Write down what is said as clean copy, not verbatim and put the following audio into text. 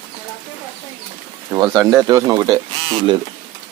ఇవాళ Sunday tuition ఒకటే, school లేదు.